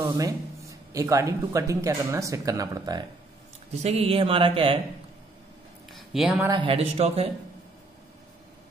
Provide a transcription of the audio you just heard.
हमें according to cutting क्या करना, सेट करना पड़ता है। जैसे कि ये हमारा क्या है, ये हमारा हेड स्टॉक है।